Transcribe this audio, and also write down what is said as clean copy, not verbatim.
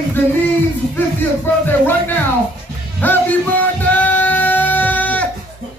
Denine's 50th birthday right now. Happy birthday!